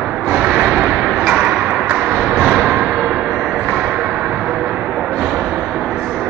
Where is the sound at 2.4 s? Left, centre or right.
Centre.